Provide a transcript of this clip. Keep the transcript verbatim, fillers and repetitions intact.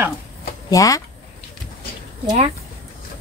Dạ. Dạ.